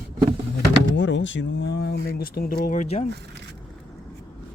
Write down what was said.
Mga drawer oh. Sino mga may gustong drawer dyan?